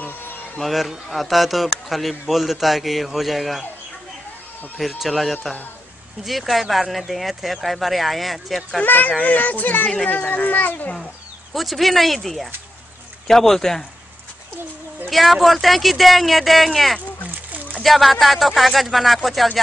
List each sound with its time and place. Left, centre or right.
0.6 s speech: centre
4.7 s speech: centre
8.8 s speech: left
11.5 s speech: centre
15.0 s speech: centre